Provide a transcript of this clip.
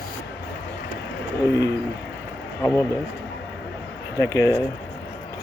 ওই আমলে এটাকে।